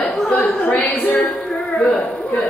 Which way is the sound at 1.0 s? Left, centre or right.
Left.